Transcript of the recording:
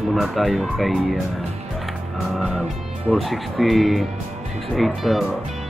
Muna tayo kay 460 68.